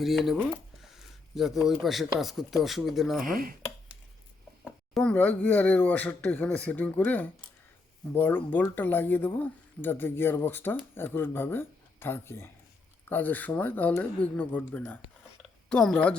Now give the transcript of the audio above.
ঘুরিয়ে নেব যাতে ওই পাশে কাজ করতে অসুবিধে না হয়। আমরা গিয়ারের ওয়াশারটা এখানে সেটিং করে বোল্টটা লাগিয়ে দেবো যাতে গিয়ার বক্সটা অ্যাকুরেটভাবে থাকে কাজের সময়, তাহলে বিঘ্ন ঘটবে না। তো আমরা।